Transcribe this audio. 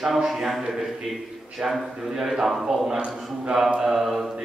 Anche perché c'è, devo dire la verità, un po' una chiusura.